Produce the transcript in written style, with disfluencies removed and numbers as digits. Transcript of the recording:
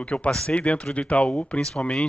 Que eu passei dentro do Itaú, principalmente.